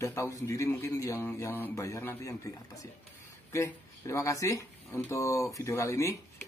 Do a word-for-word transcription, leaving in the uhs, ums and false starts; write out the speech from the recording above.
Tahu sendiri mungkin yang yang bayar nanti yang di atas ya. Oke, terima kasih untuk video kali ini.